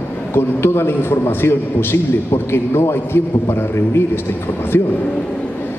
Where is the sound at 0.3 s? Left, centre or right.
Left.